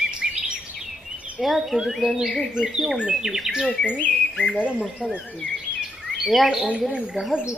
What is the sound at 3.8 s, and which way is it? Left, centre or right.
Speech, left.